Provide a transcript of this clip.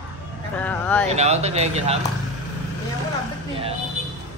Trời ơi. Nào ăn tất niên chị Thẩm? Chị không có làm tất niên.